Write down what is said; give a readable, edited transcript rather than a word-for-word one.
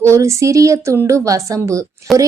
ஒரு சிறிய துண்டு வசம்பு, ஒரே.